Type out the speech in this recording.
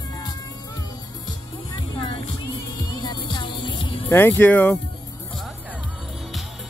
Thank you.